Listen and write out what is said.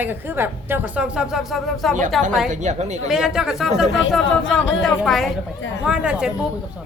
ก็คือแบบเจ้าก็ซ้อมซ้อมซ้อมซ้อมซ้อมซ้อมของเจ้าไป เงียบทั้งนี้ก็เงียบ แม่เจ้าก็ซ้อมซ้อมซ้อมซ้อมซ้อมซ้อมของเจ้าไปพอนั้นเสร็จปุ๊บ